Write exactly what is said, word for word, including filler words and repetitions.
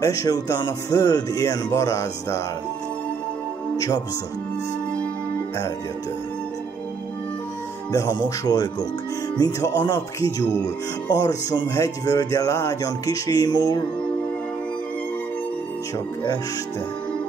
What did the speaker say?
Eső után a föld ilyen barázdált, csapzott, elgyötört. De ha mosolygok, mintha a nap kigyúl, arcom hegyvölgye lágyan kisimul, csak este.